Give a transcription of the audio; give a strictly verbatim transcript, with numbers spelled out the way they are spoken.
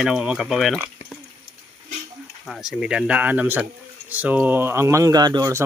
Na mga kapawer, no? Ah, si midandaan naman sad. So ang mangga doon sa.